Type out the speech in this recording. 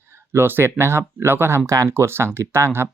โหลดเสร็จนะครับ เราก็ทำการกดสั่งติดตั้งครับ